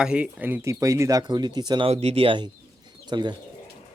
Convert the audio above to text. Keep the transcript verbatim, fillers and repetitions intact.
आहे आणि ती पहिली दाखवली, तिचं नाव दिदी आहे. चल ग.